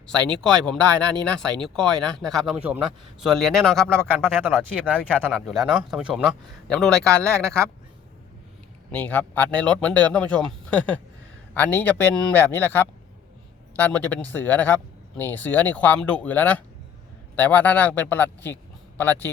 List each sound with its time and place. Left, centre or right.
0.1 s speech: centre
9.0 s speech: centre